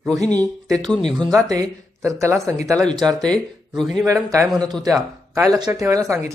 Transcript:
रोहिणी तेथून निघून जाते. तर कला संगीताला विचारते, रोहिणी मॅडम काय म्हणत होत्या, काय लक्षात ठेवायला सांगितलं?